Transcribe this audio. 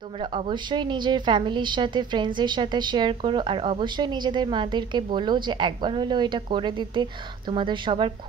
তোমরা অবশ্যই নিজের ফ্যামিলির সাথে, ফ্রেন্ডসের সাথে শেয়ার করো, আর অবশ্যই নিজেদের মাদেরকে বলো যে একবার হলেও এটা করে দিতে। তোমাদের সবার।